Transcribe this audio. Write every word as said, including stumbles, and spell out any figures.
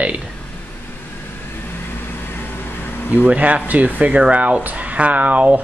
You would have to figure out how.